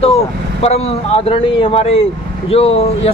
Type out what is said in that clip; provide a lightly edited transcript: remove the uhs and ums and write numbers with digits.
तो परम आदरणीय हमारे जो।